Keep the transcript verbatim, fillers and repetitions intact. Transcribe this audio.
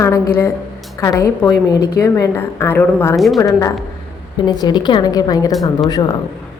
ആണെങ്കിൽ കടയിൽ പോയി മേടിക്കുകയും വേണ്ട, ആരോടും പറഞ്ഞും വിടണ്ട. പിന്നെ ചെടിക്കാണെങ്കിൽ ഭയങ്കര സന്തോഷമാകും.